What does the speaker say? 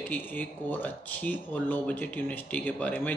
की एक और अच्छी और low budget university के बारे में।